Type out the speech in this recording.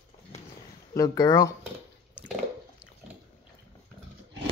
Little girl.